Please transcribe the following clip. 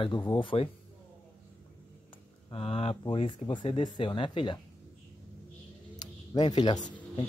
Do voo, foi? Ah, por isso que você desceu, né, filha? Vem, filha. Vem.